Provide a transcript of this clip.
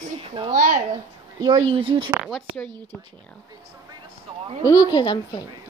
Record. Your YouTube channel. What's your YouTube channel? Who cares? I'm playing.